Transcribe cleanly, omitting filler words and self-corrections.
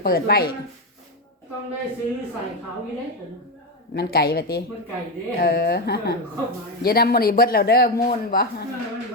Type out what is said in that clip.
เปิดไว้ ต้องได้ซื้อใส่เขาอยู่ได้ผม มันไก่ปะติ มันไก่เด้ เออ ความหมาย เยดำมันนี่เบิดแล้วเด้อมูนบ่ เออมัน